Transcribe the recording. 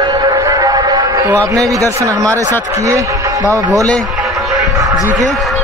तो आपने भी दर्शन हमारे साथ किए बाबा भोले जी के।